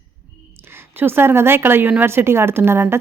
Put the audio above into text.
చూసారు కదా, ఇక్కడ యూనివర్సిటీ కడుతున్నారంట.